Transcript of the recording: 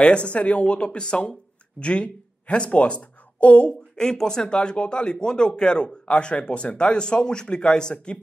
Essa seria uma outra opção de resposta. Ou em porcentagem, igual está ali. Quando eu quero achar em porcentagem, é só multiplicar isso aqui.